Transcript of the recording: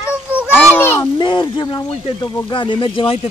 Tobogane! Mergem la multe tobogane, mergem aici pe